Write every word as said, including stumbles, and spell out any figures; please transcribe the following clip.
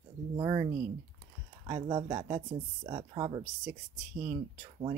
learning. I love that. That's in uh, Proverbs sixteen twenty.